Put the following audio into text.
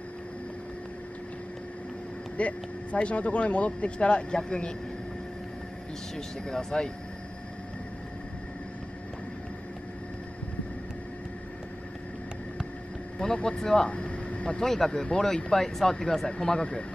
で、最初のところに戻ってきたら逆に一周してください。このコツは、とにかくボールをいっぱい触ってください。細かく。